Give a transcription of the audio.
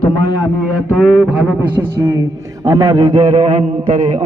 তোমায় আমি এত ভালোবেসেছি, আমার হৃদয়ের অন্তরে।